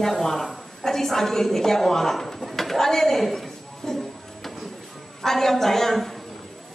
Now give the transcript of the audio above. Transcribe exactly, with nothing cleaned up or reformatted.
来换啦，啊，这三支你摕起来换啦，按呢呢，啊，你敢知影？